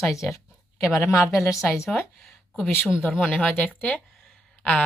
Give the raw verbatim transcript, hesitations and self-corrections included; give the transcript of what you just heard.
সাইজের, একেবারে মার্বেলের সাইজ হয়, খুবই সুন্দর মনে হয় দেখতে। আর।